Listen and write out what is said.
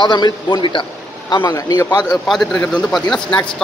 பாதாம் மில்க் போன்விட்டா. ஆமாங்க, நீங்கள் பார்த்துட்டு இருக்கிறது வந்து பார்த்தீங்கன்னா ஸ்நாக்ஸ்.